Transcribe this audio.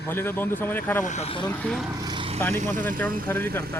भले ते 2 दिवसामध्ये खराब होतात, परंतु स्थानिक माणसं त्यांच्याकडून खरेदी करतात.